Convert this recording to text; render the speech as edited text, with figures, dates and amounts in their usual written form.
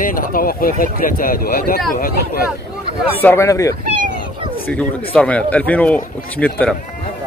عطاو أخويا في هاد الثلاثة هادو، هذاك وهذاك وهذاك. 46 ريال. السيد كيقول 46، 2300 درهم.